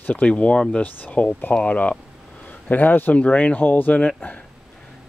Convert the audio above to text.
Basically warm this whole pot up. It has some drain holes in it.